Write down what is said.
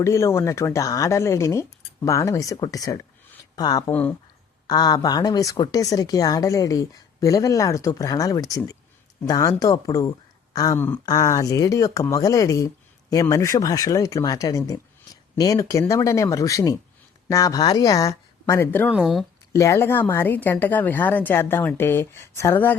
జోడీలో ఉన్నటువంటి ఆడలేడిని బాణం వేసి కొట్టేశాడు. పాపం ఆ బాణం వేసి కొట్టేసరికి ఆడలేడి విలవిల్లాడుతూ ప్రాణాలు విడిచింది. దాంతో అప్పుడు ఆ లేడీ యొక్క మొగలేడి ఏ మనుష్య భాషలో ఇట్లా మాట్లాడింది. నేను కిందముడనే ఋషిని, నా భార్య మనిద్దరూను లేళ్లగా మారి జంటగా విహారం చేద్దామంటే సరదాగా.